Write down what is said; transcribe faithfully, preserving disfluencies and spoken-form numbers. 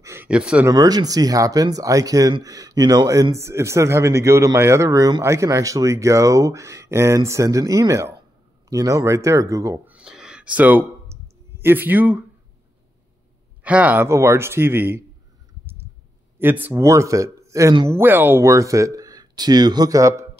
If an emergency happens, I can, you know, and instead of having to go to my other room, I can actually go and send an email, you know, right there, Google. So if you have a large T V, it's worth it and well worth it to hook up